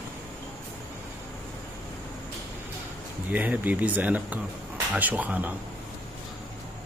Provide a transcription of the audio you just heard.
यह है बीबी ज़ैनब का आशो खाना।